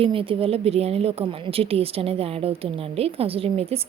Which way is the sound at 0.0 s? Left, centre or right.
Right.